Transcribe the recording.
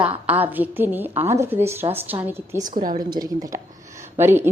ఆ వ్యక్తిని ఆంధ్రప్రదేశ్ రాష్ట్రానికి తీసుకురావడం జరిగిందట. మరి.